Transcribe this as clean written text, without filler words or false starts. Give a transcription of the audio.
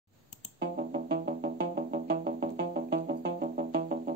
(no speech)